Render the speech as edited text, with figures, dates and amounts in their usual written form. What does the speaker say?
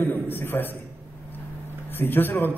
Si fue así. Si yo se lo conté.